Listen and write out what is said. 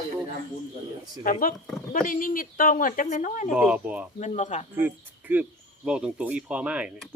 ค่ะบ่ได้นิมิตต่องวดจักน้อยๆนะ บ่ ติ บ่ แม่นบ่ค่ะ คือเว้าตรงๆอีพ่อมานี่